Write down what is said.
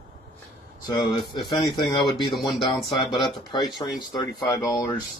So if anything, that would be the one downside, but at the price range, $35,